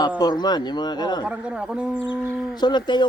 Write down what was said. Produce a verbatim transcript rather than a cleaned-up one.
Foreman, yung mga ganon. Oo, parang ganun. Ako na yung So nagtayo.